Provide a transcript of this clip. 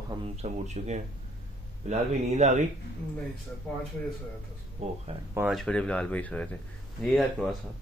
हम सब उठ चुके हैं। बिलाल भाई, नींद आ गई? नहीं सर, 5 बजे सोया था। ओ खैर, 5 बजे बिलाल भाई सोए थे। जी नवाज साहब।